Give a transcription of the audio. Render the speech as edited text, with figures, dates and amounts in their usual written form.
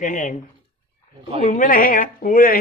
แห้ง มึงไม่ได้แห้งนะ กูเลย